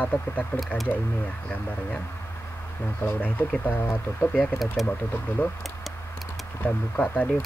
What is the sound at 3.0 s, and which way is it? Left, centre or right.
Speech, left.